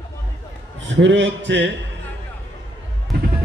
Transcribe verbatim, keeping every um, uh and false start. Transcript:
শুরু হচ্ছে।